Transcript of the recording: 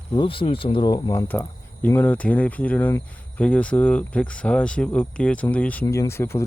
없을 정도로 많다. 인간의 대뇌 피질에는 100에서 140억 개 정도의 신경세포들이.